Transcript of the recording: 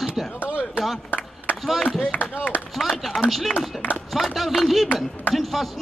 Ja. Zweite, am schlimmsten, 2007 sind fast